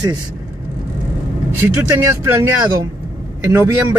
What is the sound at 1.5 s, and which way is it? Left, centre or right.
Speech, centre.